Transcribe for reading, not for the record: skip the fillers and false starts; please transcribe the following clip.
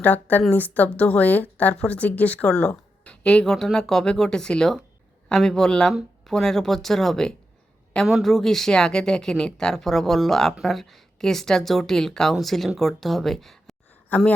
Doctor নিস্তব্ধ হয়ে তারপর জিজ্ঞেস করলো, এই ঘটনা কবে ঘটেছিল? আমি বললাম, 15 বছর হবে। এমন রুগী সে আগে দেখেনি। তারপরে বলল, আপনার কেসটা জটিল, কাউন্সিলিং করতে হবে। আমি।